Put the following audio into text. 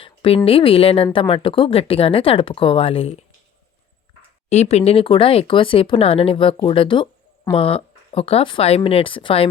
పిండి వీలైనంత మట్టుకు గట్టిగానే తడుపుకోవాలి. ఈ పిండిని కూడా ఎక్కువసేపు నాననివ్వకూడదు. ఒక 5 మినిట్స్.